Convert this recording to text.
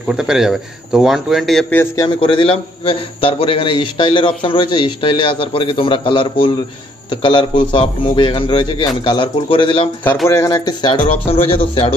করতে পেরে যাবে। তো 120 FPS কে আমি করে দিলাম। তারপরে এখানে স্টাইলের অপশান রয়েছে। স্টাইলে আসার পরে কি তোমরা colourful soft movie এখানে রয়েছে কি আমি কালারফুল করে দিলাম। তারপরে এখানে একটি শ্যাডোর অপশান রয়েছে, তো শ্যাডো।